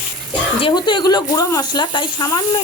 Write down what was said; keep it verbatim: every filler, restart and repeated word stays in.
যেহেতু এগুলো গুঁড়ো মশলা, তাই সামান্য।